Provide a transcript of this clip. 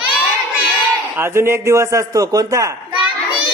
अजून एक दिवस असतो, कोणता?